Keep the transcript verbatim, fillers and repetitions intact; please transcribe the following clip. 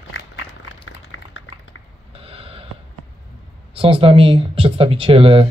Są z nami przedstawiciele.